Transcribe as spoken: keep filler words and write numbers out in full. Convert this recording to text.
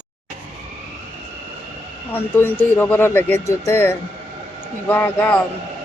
ಅಂತೂ ಇಂತೂ ಇರೋ ಬರೋ ಲಗೇಜ್ ಜೊತೆ ಇವಾಗ.